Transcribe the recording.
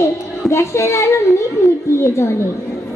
গ্যাসের আলো মিটমিটিয়ে জ্বলে।